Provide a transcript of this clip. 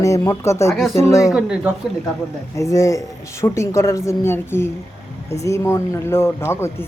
মোট কথা হইতেছিল এই যে শুটিং করার জন্য আর কি, এই যে ইমন হলো ঢক হইতেছে।